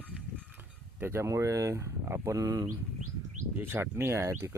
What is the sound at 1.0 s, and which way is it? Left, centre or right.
Speech, right.